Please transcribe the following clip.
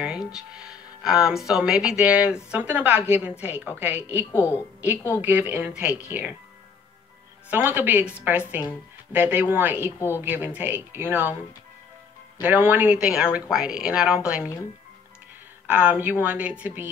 Marriage. So maybe there's something about give and take, okay? Equal give and take here. Someone could be expressing that they want equal give and take, you know. They don't want anything unrequited, and I don't blame you. You want it to be